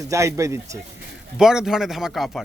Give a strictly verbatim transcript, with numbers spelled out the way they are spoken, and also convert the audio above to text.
জাহিদ ভাই দিচ্ছে বড় ধরনের ধামাকা অফার।